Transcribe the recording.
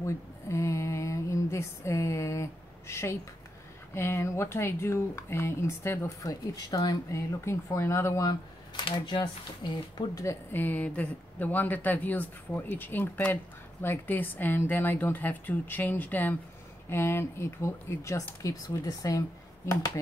With in this shape. And what I do instead of each time looking for another one, I just put the one that I've used for each inkpad like this, and then I don't have to change them, and it just keeps with the same inkpad.